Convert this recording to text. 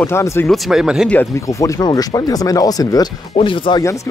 Spontan, deswegen nutze ich mal eben mein Handy als Mikrofon. Ich bin mal gespannt, wie das am Ende aussehen wird. Und ich würde sagen, Janis,